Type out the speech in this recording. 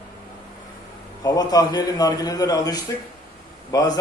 Hava tahliyeli nargilelere alıştık. Bazen